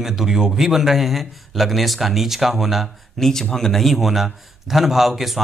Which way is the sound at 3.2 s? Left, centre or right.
Centre.